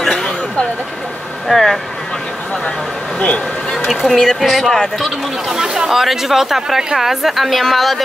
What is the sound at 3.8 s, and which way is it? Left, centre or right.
A woman's voice, centre.